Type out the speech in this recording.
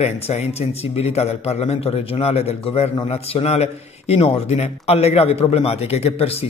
E insensibilità del Parlamento regionale e del Governo nazionale in ordine alle gravi problematiche che persistono.